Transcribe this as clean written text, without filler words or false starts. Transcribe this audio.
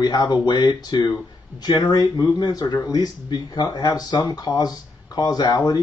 We have a way to generate movements, or to at least have some causality.